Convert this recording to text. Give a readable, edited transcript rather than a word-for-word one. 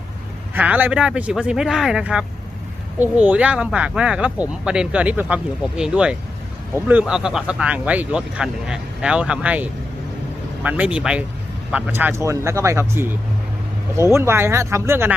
หาอะไรไม่ได้ไปฉีดวัคซีนไม่ได้นะครับ โอ้โหยากลำบากมากแล้วผมประเด็นคืออันนี้เป็นความผิดของผมเองด้วย ผมลืมเอากระเป๋าสตางค์ไว้อีกรถอีกคันหนึ่งฮะแล้วทำให้ มันไม่มีใบบัตรประชาชนแล้วก็ใบขับขี่ โอ้โหวุ่นวายฮะทำเรื่องกัน